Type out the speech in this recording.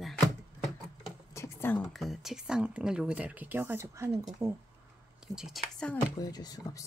책상을 여기다 이렇게 껴가지고 하는 거고, 지금 제 책상을 보여줄 수가 없어요.